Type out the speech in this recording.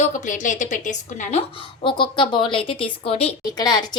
ఒక ప్లేట్లో అయితే పెట్టేసుకున్నాను. ఒక్కొక్క బౌల్ అయితే తీసుకొని ఇక్కడ.